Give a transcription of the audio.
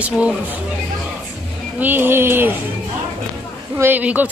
Move. Wait, we go.